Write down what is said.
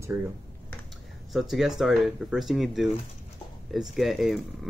Material. So to get started, the first thing you do is get a